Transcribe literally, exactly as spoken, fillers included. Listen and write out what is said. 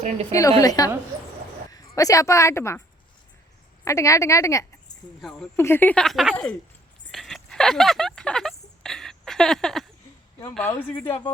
கீழே உள்ளயா? ஓசி, அப்பா ஆட்டுமா? ஆட்டுங்க, ஆட்டுங்க, ஆட்டுங்க. என் பவுசுக்கிட்டே அப்பா.